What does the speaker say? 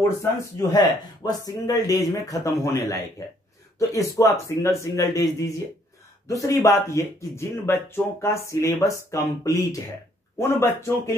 Portions जो है वह सिंगल डेज में खत्म होने लायक है, तो इसको आप single single days दीजिए। दूसरी बात यह कि जिन बच्चों का सिलेबस कंप्लीट है उन बच्चों के